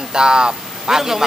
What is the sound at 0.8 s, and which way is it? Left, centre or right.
Speech, centre.